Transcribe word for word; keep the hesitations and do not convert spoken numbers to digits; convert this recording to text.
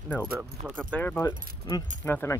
A little bit of a fuck up there, but mm, nothing I